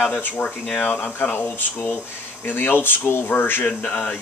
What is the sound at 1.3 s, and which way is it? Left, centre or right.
Speech, left.